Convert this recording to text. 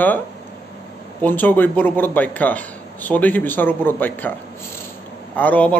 পঞ্চগব্যৰ ওপৰত ব্যাখ্যা, স্বদেশী বিচাৰৰ ওপৰত ব্যাখ্যা আৰু আমাৰ।